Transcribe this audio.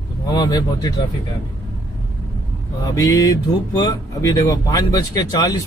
मामा में बहुत ही ट्रैफिक है अभी। तो अभी धूप अभी देखो 5:40।